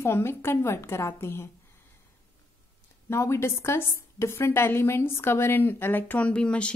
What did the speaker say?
Form में convert कराते हैं। Now we discuss different elements cover in electron beam machine.